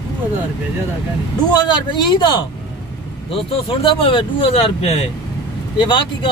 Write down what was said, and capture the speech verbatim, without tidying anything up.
दो हज़ार रुपये ज्यादा कहनी। दो हज़ार रुपये ई दा दोस्तों सुनदा पवे दो हज़ार रुपये है ये वाकई।